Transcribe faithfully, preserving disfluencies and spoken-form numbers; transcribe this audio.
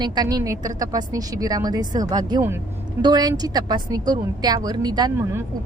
अनेकांनी नेत्र तपासणी शिबिरामध्ये सहभाग घेऊन डोळ्यांची तपासणी करून त्यावर निदान म्हणून.